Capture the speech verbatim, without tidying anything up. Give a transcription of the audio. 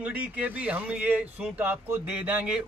चुंदड़ी के भी हम ये सूट आपको दे देंगे।